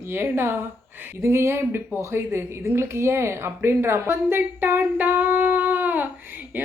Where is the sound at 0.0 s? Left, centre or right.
Right.